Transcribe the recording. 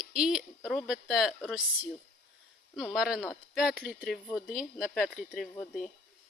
І робите розсіл. Ну, маринад. 5 літрів води на 5 літрів води.